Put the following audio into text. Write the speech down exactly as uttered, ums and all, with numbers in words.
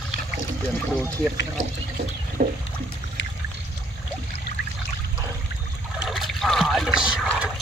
เตรียมตัวเทียบ